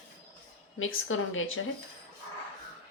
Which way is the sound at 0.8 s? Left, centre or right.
Left.